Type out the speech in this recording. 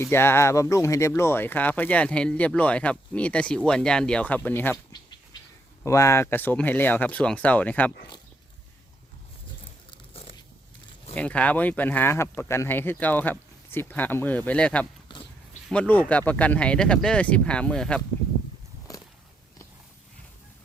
ฉีดยาบำรุงให้เรียบร้อยขาพยาธิให้เรียบร้อยครับ มีแต่สีอ้วนอย่างเดียวครับวันนี้ครับ เพราะว่ากระสมให้แล้วครับส่วงเศร้านะครับ แข้งขาไม่มีปัญหาครับ ประกันให้คือเก่าครับ15มือไปเลยครับ มดลูกกับประกันให้เด้อครับเด้อ15มือครับ